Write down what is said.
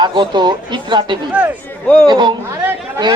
আগত ইকরা টিভি এবং।